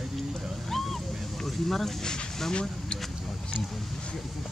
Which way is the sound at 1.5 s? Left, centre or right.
Centre.